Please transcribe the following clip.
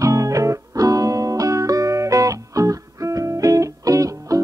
(no speech)